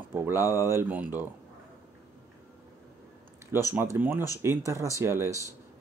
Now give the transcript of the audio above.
Poblada del mundo. Los matrimonios interraciales.